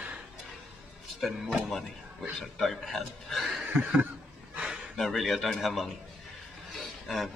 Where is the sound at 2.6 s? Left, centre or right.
Centre.